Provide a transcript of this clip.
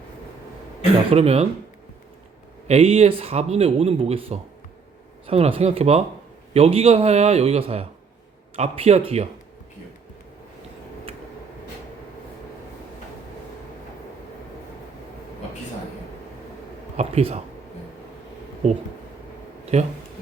자, 그러면 A의 4분의 5는 뭐겠어? 상현아, 생각해봐. 여기가 4야, 여기가 4야. 앞이야, 뒤야? B요. 아, B사 아니에요? 앞이 4. 네. 5. 돼요?